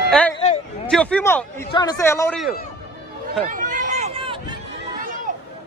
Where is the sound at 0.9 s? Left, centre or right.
Centre.